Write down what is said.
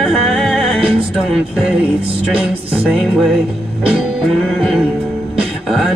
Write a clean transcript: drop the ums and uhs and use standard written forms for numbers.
Hands don't play the strings the same way. I